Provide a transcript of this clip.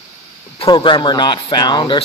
Programmer not found or